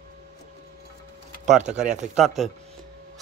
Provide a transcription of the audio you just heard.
Partea care e afectată.